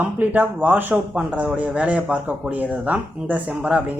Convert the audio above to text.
கம்ப்ளீட்டாக wash out பண்ணுறதுடைய வேலையை பார்க்கக்கூடியது தான் இந்த செம்பரா அப்படிங்கிற.